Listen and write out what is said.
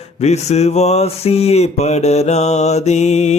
விசுவாசியே படராதே.